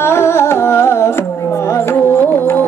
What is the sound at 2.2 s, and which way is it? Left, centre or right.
Music, left.